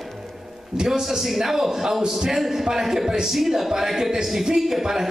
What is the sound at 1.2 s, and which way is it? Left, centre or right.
A woman's voice, centre.